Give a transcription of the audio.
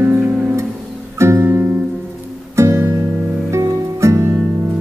(no speech)